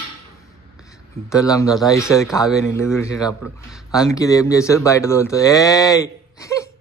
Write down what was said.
ఇద్దరం దతాయిస్తుంది కావ్య ఇల్లు తుడిచేటప్పుడు. అందుకే ఇది ఏం చేస్తుంది, బయట తోలుతుంది. ఏయ్.